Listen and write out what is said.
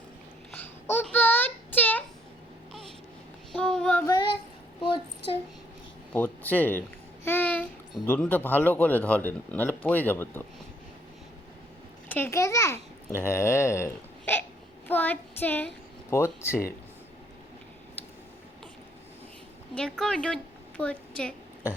ও পড়ছে, ও বাবা পড়ছে। পড়ছে? হ্যাঁ। দুনুটা ভালো করে ধরেন, নাহলে পড়ে যাবে তো। ঠিক আছে। হ্যাঁ। পড়ছে। পড়ছে। দেখো দুধ পড়ছে।